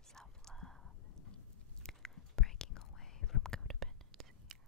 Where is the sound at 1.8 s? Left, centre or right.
Centre.